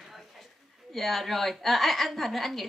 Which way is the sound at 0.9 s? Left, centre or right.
Centre.